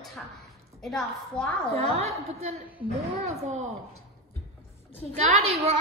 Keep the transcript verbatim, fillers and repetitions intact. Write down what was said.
It all flour. That, but then more of all. Daddy, where